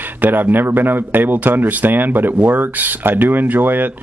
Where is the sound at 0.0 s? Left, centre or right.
Right.